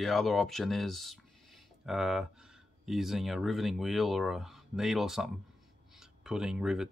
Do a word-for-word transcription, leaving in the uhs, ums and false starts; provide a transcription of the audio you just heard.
The other option is uh, using a riveting wheel or a needle or something, putting rivet.